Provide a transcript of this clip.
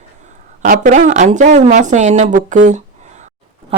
அப்புறம் அஞ்சாவது மாதம் என்ன புக்கு?